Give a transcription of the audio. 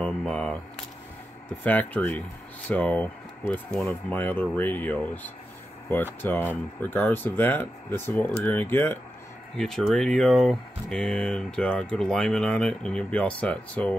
The factory, so with one of my other radios. But regardless of that, this is what we're going to get. You get your radio and good alignment on it, and you'll be all set. So.